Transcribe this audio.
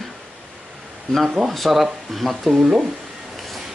Nako, sarap matulog.